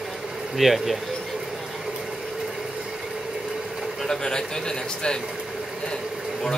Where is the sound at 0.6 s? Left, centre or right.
Centre.